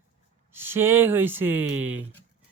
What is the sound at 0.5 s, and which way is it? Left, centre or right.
Speech, centre.